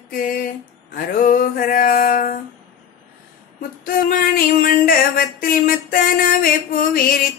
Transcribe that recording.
அரோகரா. முத்துமணி மண்டபத்தில் மெத்தனவே பூவிரி.